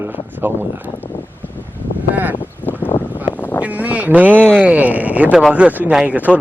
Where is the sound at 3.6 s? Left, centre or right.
Centre.